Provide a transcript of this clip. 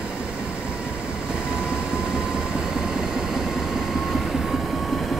(no speech)